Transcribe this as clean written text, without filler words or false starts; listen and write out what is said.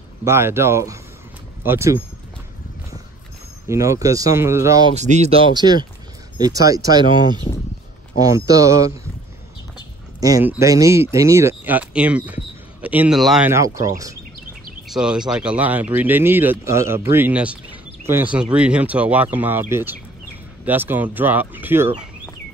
Buy a dog or two. You know, because some of the dogs, these dogs here, they tight on Thug, and they need a in the line outcross. So it's like a line breed. They need a breeding that's, for instance, breed him to a Wakamau bitch. That's gonna drop pure.